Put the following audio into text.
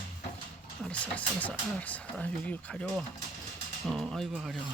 알았어, 알았어, 알았어, 알았어. 아, 여기 가려워. 아이고 가려워.